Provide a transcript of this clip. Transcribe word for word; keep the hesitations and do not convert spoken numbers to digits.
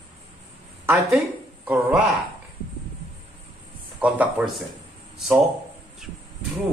I think correct. Contact person. So, true.